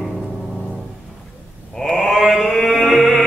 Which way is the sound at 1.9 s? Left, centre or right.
Centre.